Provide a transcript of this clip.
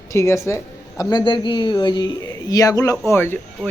ঠিক আছে। আপনাদের কি ওই ইয়াগুলো ওই।